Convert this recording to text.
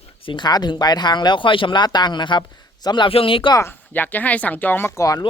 สินค้าถึงปลายทางแล้วค่อยชำระตังค์นะครับสำหรับช่วงนี้ก็อยากจะให้สั่งจองมาก่อน